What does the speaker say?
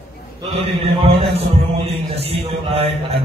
Noting the importance of promoting the seed of life and